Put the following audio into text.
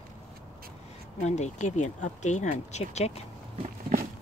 Wanted to give you an update on Chick Chick.